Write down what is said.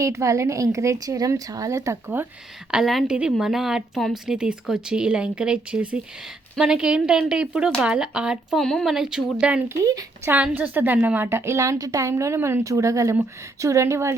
వాళ్ళని ఎంకరేజ్ చేయడం చాలా తక్కువ. అలాంటిది మన ఆర్ట్ ఫామ్స్ని తీసుకొచ్చి ఇలా ఎంకరేజ్ చేసి మనకేంటంటే ఇప్పుడు వాళ్ళ ఆర్ట్ ఫామ్ మనకి చూడడానికి ఛాన్స్ వస్తుంది అన్నమాట. ఇలాంటి టైంలోనే మనం చూడగలము. చూడండి వాళ్ళు.